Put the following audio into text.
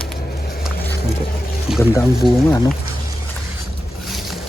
Ayan po. Ganda ang bunga, no?